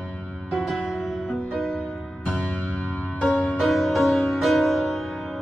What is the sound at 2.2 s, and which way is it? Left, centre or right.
Music, left.